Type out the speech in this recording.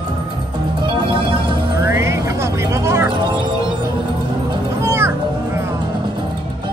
Three. Come on, we need one more. One more. Oh.